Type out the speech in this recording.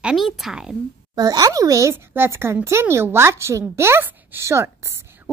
anytime. Well, anyways, let's continue watching this shorts.